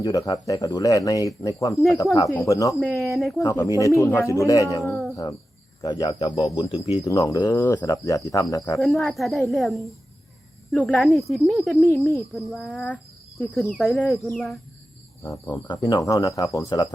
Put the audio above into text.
อยู่ดอกครับ แต่ก็ดูแลในความ ในความ อัตภาพของเพิ่นเนาะ แม่ในความ เฮาก็มีในทุนเฮาสิดูแลหยังครับ ก็อยากจะบอกบุญถึงพี่ถึงน้องเด้อสำหรับญาติธรรมนะครับ เพิ่นว่าถ้าได้แล้วนี่ ลูกหลานนี่สิมีแต่มีเพิ่นว่าสิขึ้นไปเลยเพิ่นว่า ครับผมอ่ะพี่น้องเฮานะครับผมสำหรับ